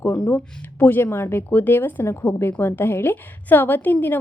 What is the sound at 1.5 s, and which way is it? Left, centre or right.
A woman's voice, left.